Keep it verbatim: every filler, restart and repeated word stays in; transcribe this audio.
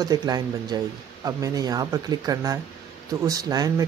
एक लाइन बन जाएगी। अब मैंने यहाँ पर क्लिक करना है तो उस लाइन में।